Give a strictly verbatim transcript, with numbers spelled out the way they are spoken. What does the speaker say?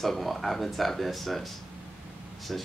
Talking about, I've been tapped in since since.